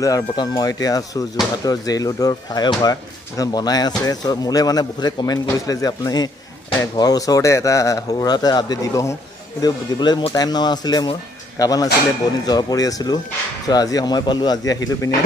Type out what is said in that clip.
আৰু বৰ্তমান মই এতিয়া আছোঁ যোৰহাটৰ জেইল ৰোডৰ ফ্লাইঅভাৰ এখন বনাই আছে। চ' মোলৈ মানে বহুতে কমেণ্ট কৰিছিলে যে আপুনি ঘৰৰ ওচৰতে এটা সৰু সুৰা এটা আপডেট দিব হওঁ, কিন্তু দিবলৈ মোৰ টাইম নাছিলে, মোৰ কাৰোবাৰ নাছিলে, বহুত দিন জ্বৰ পৰি আছিলোঁ। চ' আজি সময় পালোঁ, আজি আহিলোঁ পিনে।